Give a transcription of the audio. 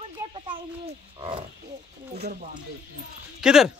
मुझे पता ही नहीं। उधर बांध दे। किधर?